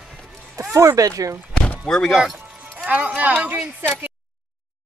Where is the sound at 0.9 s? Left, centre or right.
Right.